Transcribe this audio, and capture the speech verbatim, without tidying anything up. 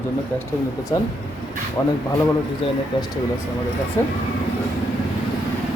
জন্য cash table নিতে চান, অনেক ভালো ভালো ডিজাইনের ক্যাশ টেবিল আছে আমাদের কাছে।